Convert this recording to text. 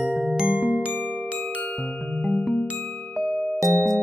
(no speech)